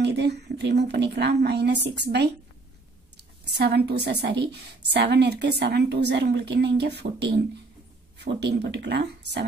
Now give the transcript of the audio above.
இது ரிமூவ் பண்ணிக்கலாம். -6 by 7 2 sir, sorry, 7 இருக்குது. 7 2 சார் உங்களுக்கு என்ன இங்கே 14, 14 போட்டுக்கலாம். 7.